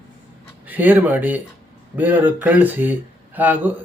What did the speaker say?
Share ಮಾಡಿ, ಬೇರೆಯವ್ರಿಗೆ ಕಳಿಸಿ ಹಾಗೂ.